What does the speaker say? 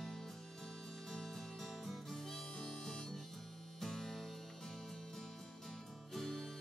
(no speech)